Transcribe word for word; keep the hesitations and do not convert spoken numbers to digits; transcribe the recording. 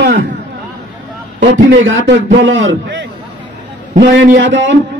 अति नै घातक बलर नयन यादव।